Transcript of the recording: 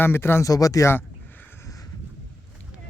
मित्रांसोबत या.